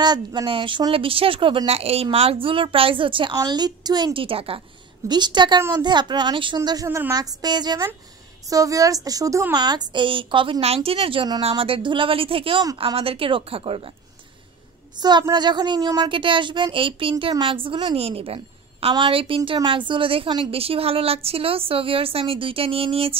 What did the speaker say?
মানে শুনলে বিশ্বাস করবেন না, এই মাস্কগুলোর প্রাইস হচ্ছে অনলি 20 টাকা। 20 টাকার মধ্যে আপনারা অনেক সুন্দর সুন্দর মাস্ক পেয়ে যাবেন। সো ভিউয়ার্স, শুধু মাস্ক এই কোভিড-19-এর জন্য না, আমাদের ধুলাবালি থেকেও আমাদেরকে রক্ষা করবে। সো আপনারা যখন এই নিউ মার্কেটে আসবেন, এই প্রিন্টের মাস্কগুলো নিয়ে নেবেন। আমার এই প্রিন্টের মাস্কগুলো দেখে অনেক বেশি ভালো লাগছিল। সো ভিউয়ার্স, আমি দুইটা নিয়ে নিয়েছি।